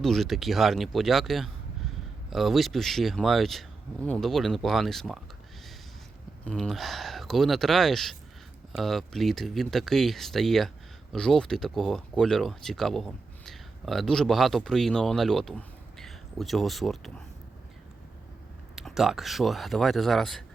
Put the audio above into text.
Дуже такі гарні подяки. Виспівші мають, ну, доволі непоганий смак. Коли натираєш плід, він такий стає жовтий, такого кольору цікавого. Дуже багато пруїнового нальоту у цього сорту. Так, що, давайте зараз.